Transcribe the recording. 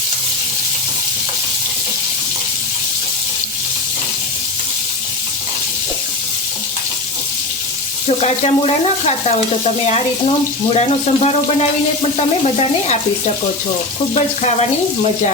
જો કાચા મૂળા ન ખાતા હોય તો તમે આ રીતનો મૂળાનો સંભારો બનાવીને પણ તમે બધાને આપી શકો છો. ખૂબ જ ખાવાની મજા.